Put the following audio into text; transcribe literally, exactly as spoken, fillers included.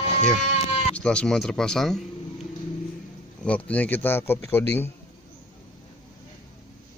Ya, setelah semua terpasang, waktunya kita copy coding.